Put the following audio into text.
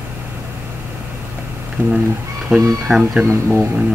គឺមិនធុញខាំចិត្តនឹងបោក។